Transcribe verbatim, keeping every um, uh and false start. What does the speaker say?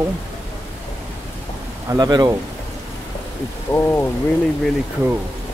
I love it all. It's all really, really cool.